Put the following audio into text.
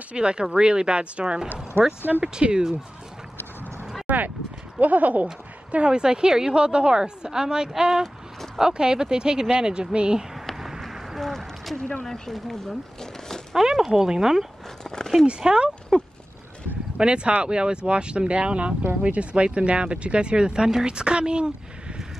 To be like a really bad storm. Horse number 2. All right. Whoa. They're always like, here, you hold the horse. I'm like, eh, okay, but they take advantage of me. Well, because you don't actually hold them. I am holding them. Can you tell? When it's hot, we always wash them down after. We just wipe them down. But you guys hear the thunder? It's coming.